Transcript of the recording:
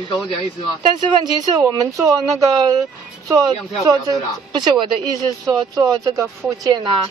你懂我讲意思吗？但是问题是我们做那个做这不是我的意思，说做这个复健啊。